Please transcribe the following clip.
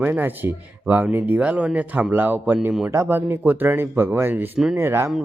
સમયના છે. વાવની દિવાલો અને થાંભલાઓ પરની મોટાભાગની કોતરણી ભગવાન વિષ્ણુને રામ.